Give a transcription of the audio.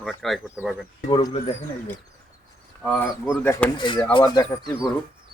আপনারা ক্রয় করতে পারবেন। গরুগুলো দেখেন, এই যে গরু দেখেন, এই যে আবার দেখাচ্ছি গরু।